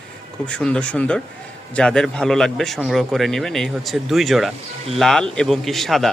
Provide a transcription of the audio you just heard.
খুব সুন্দর সুন্দর, যাদের ভালো লাগবে সংগ্রহ করে নেবেন। এই হচ্ছে দুই জোড়া, লাল এবং কি সাদা।